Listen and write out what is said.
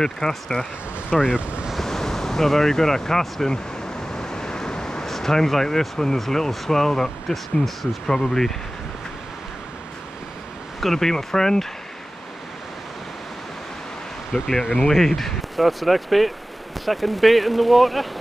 Good caster. Sorry, I'm not very good at casting. It's times like this when there's a little swell, that distance is probably gonna be my friend. Luckily I can wade. So that's the next bait, second bait in the water.